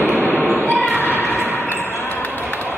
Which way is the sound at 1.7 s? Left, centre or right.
Left.